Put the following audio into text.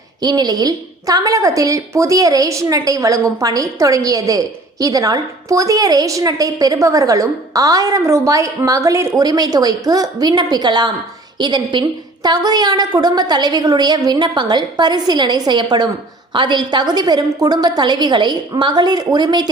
இந்நிலையில் தமிழகத்தில் புதிய ரேஷன் அட்டை வழங்கும் பணி தொடங்கியது. இதனால் புதிய ரேஷன் அட்டை பெறுபவர்களும் 1000 ரூபாய் மகளிர் உரிமை தொகைக்கு விண்ணப்பிக்கலாம். இதன் பின் தகுதியான குடும்ப தலைவிகளுடைய விண்ணப்பங்கள் பரிசீலனை செய்யப்படும். அதில் தகுதி பெறும் குடும்ப தலைவிகளை மகளிர் உரிமை